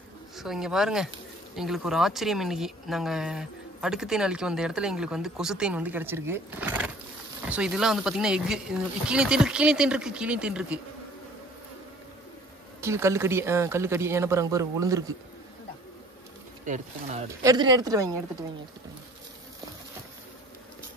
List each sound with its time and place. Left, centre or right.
0.4 s speech: centre
12.8 s speech: centre
16.6 s speech: right
17.3 s speech: centre